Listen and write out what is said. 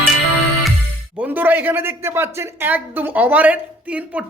বন্ধুরা, এখানে দেখতে পাচ্ছেন একদম ওভারের 3 ফুট।